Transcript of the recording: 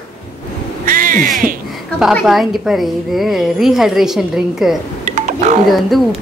பாப்பா இங்கே பாரு, இது ரீஹைட்ரேஷன் ட்ரிங்க்கு. இது வந்து.